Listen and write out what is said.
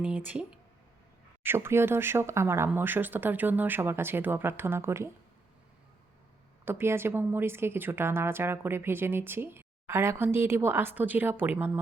নিয়েছি। সুপ্রিয় দর্শক, আমার আম্মুর সুস্থতার জন্য সবার কাছে দোয়া প্রার্থনা করি। তো পেঁয়াজ এবং মরিচকে কিছুটা নাড়াচাড়া করে ভেজে নিচ্ছি। আর এখন দিয়ে দিব আস্ত জিরা পরিমাণ।